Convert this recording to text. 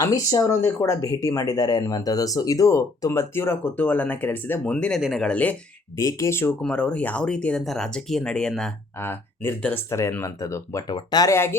ಅಮಿತ್ ಶಾ ಅವರೊಂದಿಗೆ ಕೂಡ ಭೇಟಿ ಮಾಡಿದ್ದಾರೆ ಅನ್ನುವಂಥದ್ದು. ಸೊ ಇದು ತುಂಬ ತೀವ್ರ ಕುತೂಹಲನ ಕೆರಳಿಸಿದೆ. ಮುಂದಿನ ದಿನಗಳಲ್ಲಿ ಡಿ.ಕೆ. ಶಿವಕುಮಾರ್ ಅವರು ಯಾವ ರೀತಿಯಾದಂಥ ರಾಜಕೀಯ ನಡೆಯನ್ನು ನಿರ್ಧರಿಸ್ತಾರೆ ಅನ್ನುವಂಥದ್ದು. ಬಟ್ ಒಟ್ಟಾರೆಯಾಗಿ.